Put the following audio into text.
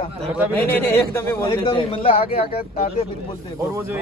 नहीं, एकदम ही बोल एकदम ही, मतलब आगे आगे आते फिर बोलते हैं। और वो जो।